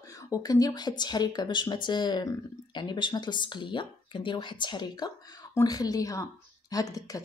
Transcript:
وكندير واحد التحريكه باش ما تلصق ليا. كندير واحد التحريكه ونخليها هكذا.